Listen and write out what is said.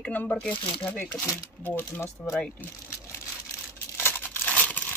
एक नंबर के सूट है भाई, कति बहुत मस्त वैरायटी।